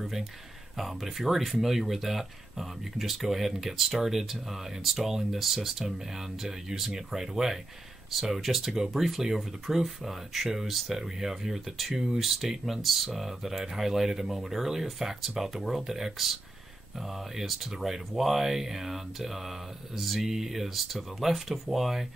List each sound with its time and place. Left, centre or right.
0.7 s speech: centre; by 12.2 s right
12.2 s speech: centre
12.4 s speech: centre
12.8 s speech: centre
20.2 s speech: centre